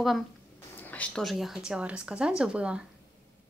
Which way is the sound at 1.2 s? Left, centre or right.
Centre.